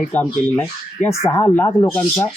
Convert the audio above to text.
काम केलेलं नाही. या 6 लाख लोकांचा.